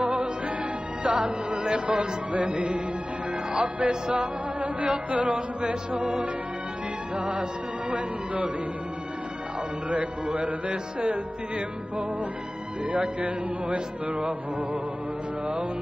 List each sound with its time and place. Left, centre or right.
0.0 s music: right
9.8 s music: right
12.9 s music: right